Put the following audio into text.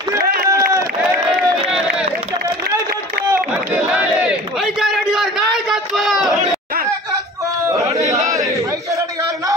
ఐకారెడ్డి గారి నాయకత్వం. ఐకారెడ్డి గారి.